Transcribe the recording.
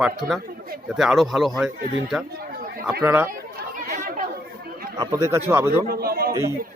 প্রার্থনা যাতে আরও ভালো হয় এ দিনটা। আপনাদের কাছেও আবেদন, এই।